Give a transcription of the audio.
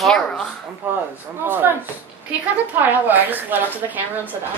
Camera. Unpause. Unpause. Can you cut the part out where I just went up to the camera and said that?